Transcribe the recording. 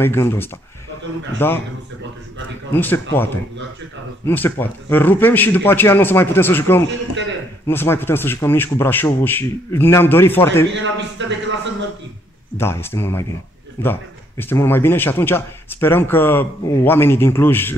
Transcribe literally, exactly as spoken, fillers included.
Gândul ăsta. Toată lumea Da. știe că nu se poate juca din cauza Nu se poate. Dar ce Nu se poate. Îl rupem și după aceea nu o să mai putem să jucăm. Nu o să mai putem să jucăm nici cu Brașovul și ne-am dorit foarte... Mai bine la Bistrița decât la Sânmartin. Da, este mult mai bine. Da, este mult mai bine și atunci sperăm că oamenii din Cluj.